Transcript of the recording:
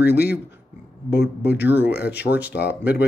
Relieved Boudreau at shortstop midway